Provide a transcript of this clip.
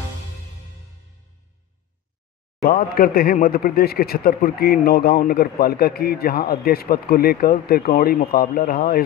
बात करते हैं मध्य प्रदेश के छतरपुर की नौगांव नगर पालिका की, जहां अध्यक्ष पद को लेकर त्रिकोणीय मुकाबला रहा। इस